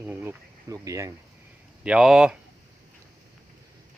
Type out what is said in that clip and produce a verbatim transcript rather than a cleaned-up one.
ลูกลูกดีแห้ง เดี๋ยว